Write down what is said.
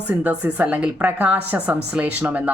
Synthesis അല്ലെങ്കിൽ പ്രകാശ സംശ്ലേഷണം.